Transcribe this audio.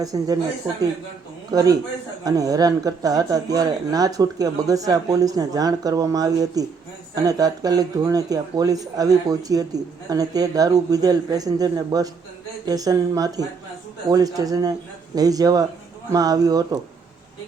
પેસેન્જરને ખોટી કરી અને હેરાન કરતા હતા, ત્યારે ના છૂટકે બગસરા પોલીસને જાણ કરવામાં આવી હતી અને તાત્કાલિક ધોરણે ત્યાં પોલીસ આવી પહોંચી હતી અને તે દારૂ પીધેલ પેસેન્જરને બસ સ્ટેશનમાંથી પોલીસ સ્ટેશને લઈ જવામાં આવ્યો હતો.